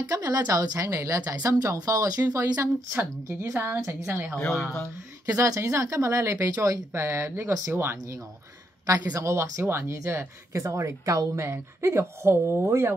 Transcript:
今日咧就請嚟咧就係心臟科嘅專科醫生陳傑醫生，陳醫生你你好，好啊。其實陳醫生，今日咧你俾咗呢個小玩意我，但係其實我話小玩意啫，其實我嚟救命，呢條好有。